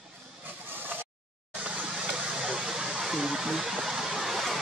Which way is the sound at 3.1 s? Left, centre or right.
Centre.